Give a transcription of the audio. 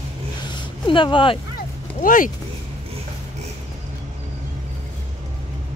Давай. Ой!